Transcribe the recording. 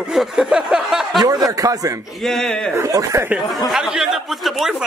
You're their cousin. Yeah. Okay. How did you end up with the boyfriend?